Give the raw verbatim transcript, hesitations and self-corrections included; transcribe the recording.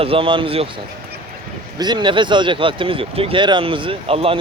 Zamanımız yok zaten. Bizim nefes alacak vaktimiz yok. Çünkü her anımızı Allah'ın